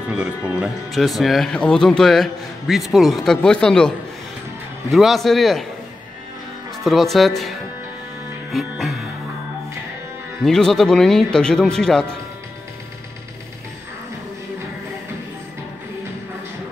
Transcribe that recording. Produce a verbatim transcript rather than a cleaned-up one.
Jsme tady spolu, ne? Přesně, a o tom to je, být spolu. Tak pojď, Stando. Druhá série. sto dvacet. Nikdo za tebou není, takže to musíš dát.